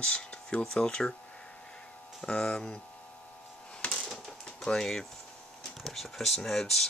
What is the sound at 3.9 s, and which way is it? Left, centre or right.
Typewriter, centre.